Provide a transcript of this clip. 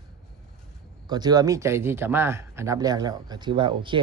ก็ถือว่ามีใจที่จะมาอันดับแรกแล้ว ก็ถือว่าโอเค